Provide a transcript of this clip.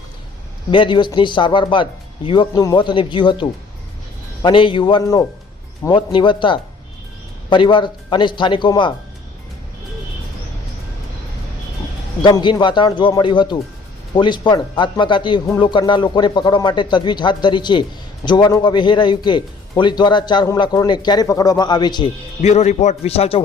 2 દિવસની સારવાર બાદ યુવકનું મોત નીપજ્યું હતું અને યુવાનનો મોત નિપજતા પરિવાર અને સ્થાનિકોમાં ગમગીન વાતાવરણ જોવા મળ્યું હતું. પોલીસ પણ આત્મઘાતી હુમલો કરનાર લોકોને પકડવા માટે તજવીજ હાથ ધરી છે. જોવાનું હવે એ રહ્યું કે પોલીસ દ્વારા ચાર હુમલાખોરોને ક્યારે પકડવામાં આવે છે. Bureau report, Vishal Chauhan.